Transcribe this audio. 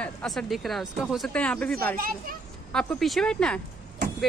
असर दिख रहा है उसका। हो सकता है यहाँ पे भी बारिश हो। आपको पीछे बैठना है?